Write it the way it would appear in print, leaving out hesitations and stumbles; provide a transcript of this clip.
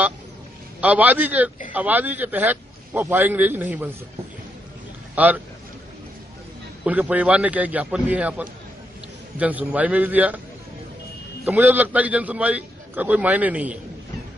आबादी के तहत वो फायरिंग रेंज नहीं बन सकती है। और उनके परिवार ने क्या ज्ञापन दिए यहाँ पर, जन सुनवाई में भी दिया। तो मुझे लगता है कि जन सुनवाई का कोई मायने नहीं है।